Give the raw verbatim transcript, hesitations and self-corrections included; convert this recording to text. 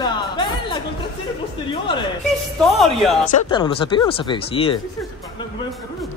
Bella contrazione posteriore! Che storia! Se te non lo sapevi, lo sapevi, sì. Sì, sì, sì, ma, ma, ma è proprio.